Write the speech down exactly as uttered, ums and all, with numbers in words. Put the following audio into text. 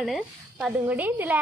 അപ്പം അതും കൂടി ഇതിൽ.